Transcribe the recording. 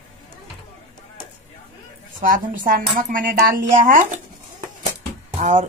स्वाद अनुसार नमक मैंने डाल लिया है। और